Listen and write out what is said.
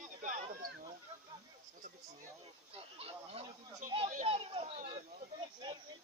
Conta bicho não. Conta bicho não.